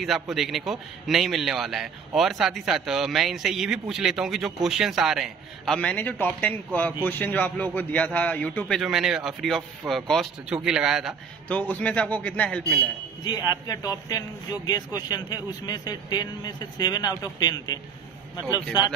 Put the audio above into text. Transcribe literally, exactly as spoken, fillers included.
आपको देखने को नहीं मिलने वाला है। और साथ ही साथ मैं इनसे ये भी पूछ लेता हूँ कि जो क्वेश्चंस आ रहे हैं, अब मैंने जो top ten question जो आप लोगों को दिया था यूट्यूब पे, जो मैंने free of cost जो कि लगाया था, तो उसमें से आपको कितना हेल्प मिला है? जी, आपके टॉप टेन जो गेस क्वेश्चन थे उसमें से टेन में से seven out of ten थे, मतलब सात।